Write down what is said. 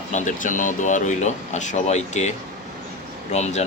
আপনাদের জন্য দোয়া রইল। আর সবাইকে রমজান।